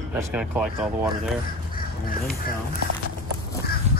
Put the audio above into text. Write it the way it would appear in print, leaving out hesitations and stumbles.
That's going to collect all the water there. We're going to then come.